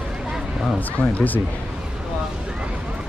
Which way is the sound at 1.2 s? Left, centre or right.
Left.